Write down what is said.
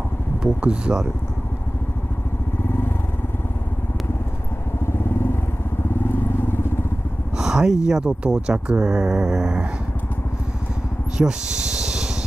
ボクザル。はい、宿到着。よし。